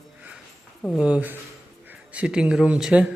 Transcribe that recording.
Sitting room છે.